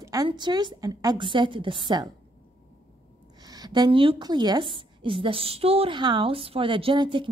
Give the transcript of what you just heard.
Enters and exits the cell. The nucleus is the storehouse for the genetic